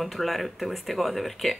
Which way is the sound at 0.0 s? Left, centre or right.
Centre.